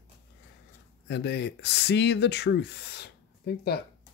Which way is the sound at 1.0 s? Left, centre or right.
Left.